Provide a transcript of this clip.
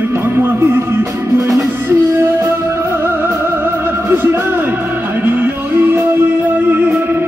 欢欢喜喜过一生。一起来，爱你哟咿哟咿哟咿。